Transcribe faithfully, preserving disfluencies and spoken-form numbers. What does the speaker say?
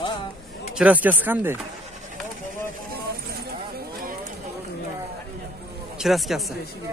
Kraskasi qanday? Kraskasi.